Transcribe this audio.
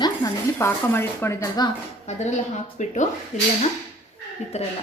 ನಾನಿಲ್ಲಿ ಪಾಕ ಮಾಡಿ ಇಟ್ಕೊಂಡಿದ್ದಲ್ವಾ, ಅದರೆಲ್ಲ ಹಾಕಿಬಿಟ್ಟು ಎಲ್ಲನ ಈ ಥರ ಎಲ್ಲ.